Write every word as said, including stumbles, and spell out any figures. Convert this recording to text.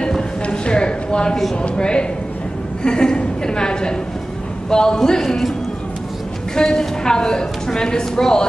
I'm sure a lot of people, right? Can imagine. Well, gluten could have a tremendous role.